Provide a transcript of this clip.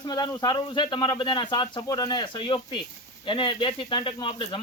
મજાનું સારું છે. તમારા બધાના સાથ, સપોર્ટ અને સહયોગથી એને 2 થી 3 ટકનું આપણે.